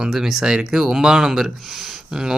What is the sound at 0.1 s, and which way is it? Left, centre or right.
Speech, centre.